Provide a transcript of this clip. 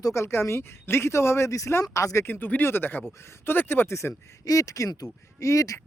গতকালকে আমি লিখিতভাবে দিছিলাম, আজকে কিন্তু ভিডিওতে দেখাবো। তো দেখতে পাচ্ছেন ইট কিন্তু ইট।